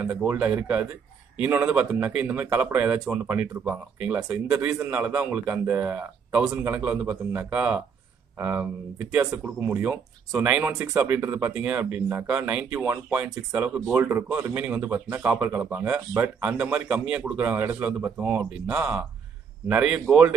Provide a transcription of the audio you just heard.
அந்த கோல்டாக இருக்காது. இன்னொன்று வந்து பார்த்தோம்னாக்கா இந்த மாதிரி கலப்படம் ஏதாச்சும் ஒன்று பண்ணிட்டு இருப்பாங்க. ஓகேங்களா? ஸோ இந்த ரீசன்னால தான் உங்களுக்கு அந்த 1000 கணக்கில் வந்து பார்த்தோம்னாக்கா வித்தியாசம் கொடுக்க முடியும். ஸோ 916 அப்படின்றது பார்த்தீங்க அப்படின்னாக்கா 91.6 அளவுக்கு கோல்டு இருக்கும். ரிமைனிங் வந்து பார்த்தீங்கன்னா காப்பர் கலப்பாங்க. பட் அந்த மாதிரி கம்மியாக கொடுக்குற இடத்துல வந்து பார்த்தோம் அப்படின்னா நிறைய கோல்டு.